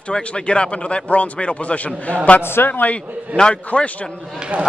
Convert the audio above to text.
To actually get up into that bronze medal position. But certainly, no question,